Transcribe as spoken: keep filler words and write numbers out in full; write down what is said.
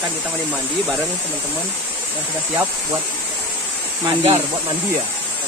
Kan kita mandi-mandi bareng teman-teman yang sudah siap buat mandi, buat mandi ya.